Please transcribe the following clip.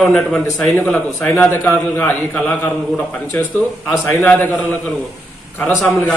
ఉన్నటువంటి సైనికులకు సైనాధికారులుగా ఈ కళాకారులు కూడా పనిచేస్తూ ఆ సైనాధికారులకు కరసాములుగా.